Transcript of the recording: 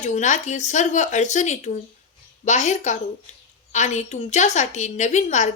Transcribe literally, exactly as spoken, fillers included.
जीवनातील सर्व अडचणीतून बाहेर काढोत आणि तुमच्यासाठी नवीन मार्ग.